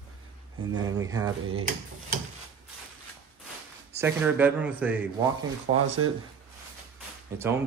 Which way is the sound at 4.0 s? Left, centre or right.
Centre.